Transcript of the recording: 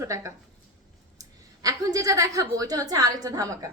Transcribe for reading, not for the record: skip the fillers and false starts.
টাকা। এখন যেটা দেখাবো এটা হচ্ছে আরেকটা ধামাকা।